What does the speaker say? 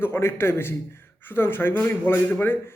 অনেকটাই বেশি। সুতরাং স্বাভাবিকভাবেই বলা যেতে পারে।